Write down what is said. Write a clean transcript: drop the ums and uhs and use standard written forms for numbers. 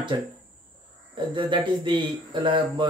That is the